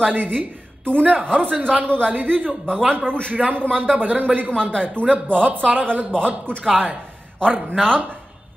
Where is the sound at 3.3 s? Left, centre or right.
Right.